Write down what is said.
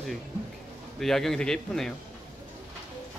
이렇게. 근데 야경이 되게 예쁘네요.